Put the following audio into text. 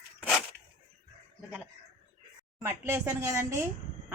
మట్లు వేసాను కదండి.